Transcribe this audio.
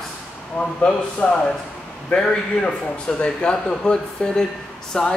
On both sides, very uniform. So they've got the hood fitted, side.